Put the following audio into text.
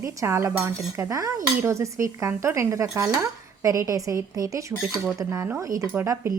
చాలా బాగుంటుంది కదా. ఈరోజు స్వీట్ కార్న్తో రెండు రకాల వెరైటీస్ అయితే చూపించబోతున్నాను. ఇది కూడా.